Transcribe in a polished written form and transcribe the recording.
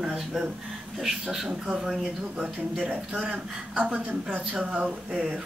Nas był też stosunkowo niedługo tym dyrektorem, a potem pracował w